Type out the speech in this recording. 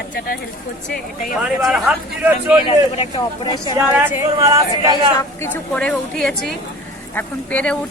বাচ্চাটা হেল্প করছে, এটাই আমার কাছে। মেয়ের এত বড় একটা অপারেশন হয়েছে, এটাই সব কিছু করে উঠিয়েছি, এখন পেরে।